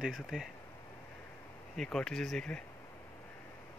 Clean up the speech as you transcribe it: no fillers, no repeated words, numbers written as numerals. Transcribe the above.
देख सकते हैं ये कॉटेजेस देख रहे हैं।